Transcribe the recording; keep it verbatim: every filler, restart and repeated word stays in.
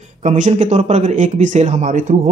Commission के तौर पर अगर एक भी सेल हमारे थ्रू हो।